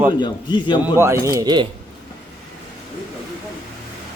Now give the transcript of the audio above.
เดียวพี่เสียง ผมบ่ไอ้นี่ดิ